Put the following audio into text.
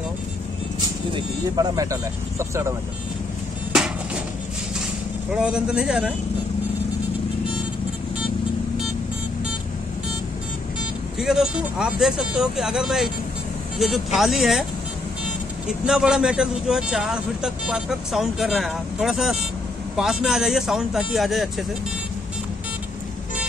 ये देखिए, ये बड़ा मेटल है, सबसे बड़ा मेटल। थोड़ा और अंदर नहीं जा रहा है। ठीक है दोस्तों, आप देख सकते हो कि अगर मैं ये जो थाली है, इतना बड़ा मेटल जो है 4 फीट तक परफेक्ट साउंड कर रहा है। थोड़ा सा पास में आ जाइए, साउंड ताकि आ जाए अच्छे से।